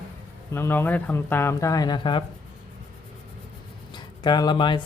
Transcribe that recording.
น้องๆก็จะทำตามได้นะครับ การระบาย